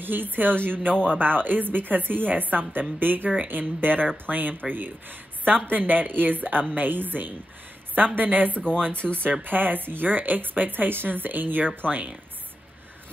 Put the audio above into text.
He tells you no about is because he has something bigger and better planned for you. Something that is amazing. Something that's going to surpass your expectations and your plans.